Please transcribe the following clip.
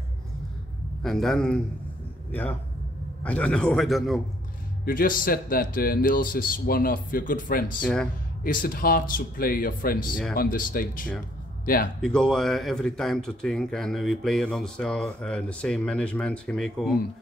And then, yeah, I don't know. You just said that Niels is one of your good friends. Yeah. Is it hard to play your friends on this stage? Yeah. Yeah. You go every time to think, and we play it on the same management, Gemeko.